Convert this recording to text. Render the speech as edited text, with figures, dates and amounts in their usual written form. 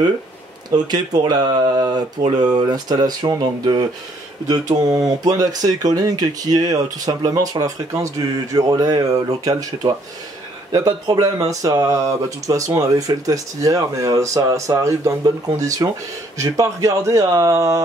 Ok pour l'installation donc de ton point d'accès Echolink qui est tout simplement sur la fréquence du relais local chez toi. Il n'y a pas de problème, hein, ça, bah, de toute façon on avait fait le test hier, mais ça arrive dans de bonnes conditions. J'ai pas regardé à...